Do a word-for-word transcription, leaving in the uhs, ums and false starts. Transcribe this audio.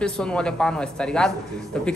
Pessoas não olham pra nós, tá ligado? Então.